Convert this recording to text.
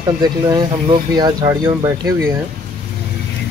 देख रहे हैं हम लोग भी यहाँ झाड़ियों में बैठे हुए हैं।